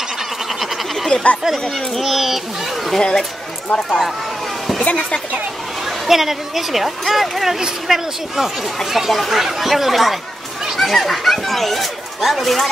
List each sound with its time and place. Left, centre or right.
1.1 s speech: left
2.0 s speech: centre
3.0 s speech: centre
5.9 s speech: centre